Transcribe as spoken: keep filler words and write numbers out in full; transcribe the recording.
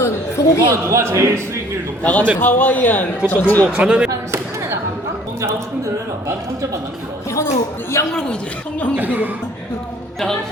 소고기. 누가 누가 제일 수익률 높아? 나같이 하와이안 그것도 그거 가난해. 시간에 나갈까? 형제 하고 싶은 대로 해라. 난 평점만 남기라. 현우 이 악물고 이제 청령이로. 하고.